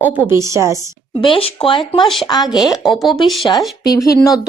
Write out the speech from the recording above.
অপু বিশ্বাস। বেশ কয়েক মাস আগে অপু বিশ্বাস বিভিন্ন